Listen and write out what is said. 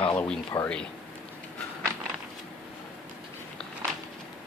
Halloween party.